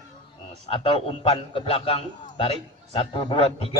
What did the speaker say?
Atau umpan ke belakang, tarik 1 2 3.